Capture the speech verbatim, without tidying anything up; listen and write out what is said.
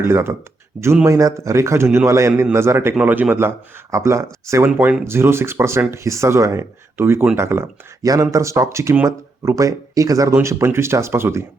जातात. जून महिन्यात रेखा झुंझुनवाला यांनी नजारा टेक्नॉलॉजीमधला आपला seven point zero six percent हिस्सा जो आहे तो विकून टाकला. यानंतर स्टॉकची किंमत रुपये एक हजार दोनशे पंचवीसच्या आसपास होती.